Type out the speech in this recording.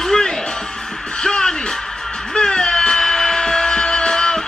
3, Johnny Mills.